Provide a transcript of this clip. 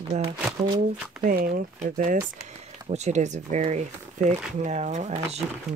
The whole thing for this, which it is very thick now, as you can